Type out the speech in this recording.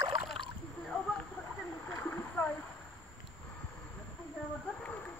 He said, oh, what?